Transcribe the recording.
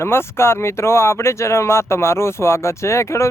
નમસ્કાર મિત્રો, આપણી ચેનલમાં તમારું સ્વાગત છે. ખેડૂત.